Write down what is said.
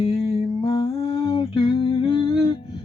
말들을.